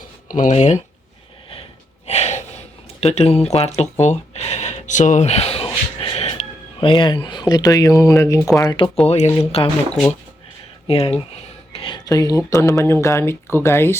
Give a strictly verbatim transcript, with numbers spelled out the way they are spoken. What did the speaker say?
Mga yan. Ito, ito yung kwarto ko. So, ayan. Ito yung naging kwarto ko. Ayan yung kama ko. Ayan. So, ito naman yung gamit ko, guys.